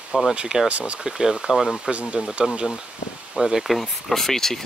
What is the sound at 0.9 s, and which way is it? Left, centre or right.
Speech, centre.